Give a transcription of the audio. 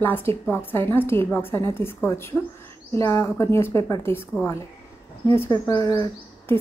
Plastic box అయినా steel box అయినా తీసుకోవచ్చు. ఇలా ఒక న్యూస్ పేపర్ తీసుకోవాలి. News paper.